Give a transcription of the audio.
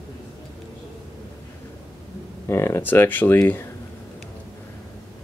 And it's actually